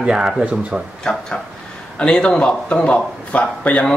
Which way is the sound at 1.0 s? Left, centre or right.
Centre.